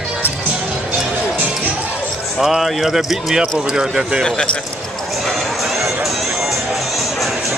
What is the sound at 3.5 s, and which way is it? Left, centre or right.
Speech, centre.